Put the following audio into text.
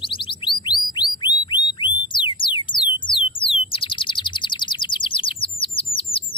(no speech)